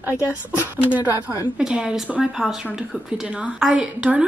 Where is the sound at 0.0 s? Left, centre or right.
Right.